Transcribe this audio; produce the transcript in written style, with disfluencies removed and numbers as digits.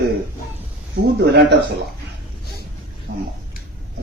பூந்து விளையாட்டார் சொல்லலாம். ஆமாம்.